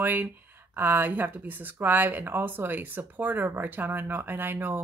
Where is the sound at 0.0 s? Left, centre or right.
Right.